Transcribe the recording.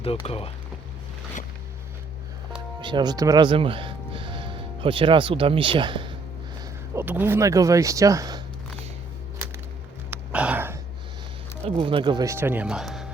Dookoła. Myślałem, że tym razem choć raz uda mi się od głównego wejścia. A głównego wejścia nie ma.